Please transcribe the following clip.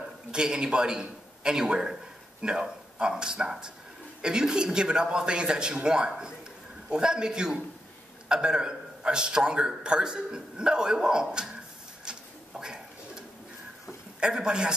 Get anybody anywhere? No, it's not. If you keep giving up on things that you want, will that make you a better, a stronger person? No, it won't. Okay. Everybody has